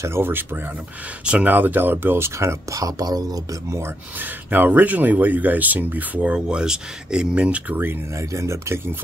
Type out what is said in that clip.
Had overspray on them. So now the dollar bills kind of pop out a little bit more. Now originally what you guys seen before was a mint green, and I ended up taking